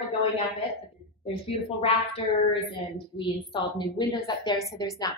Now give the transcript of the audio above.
Going up it. There's beautiful rafters, and we installed new windows up there, so there's not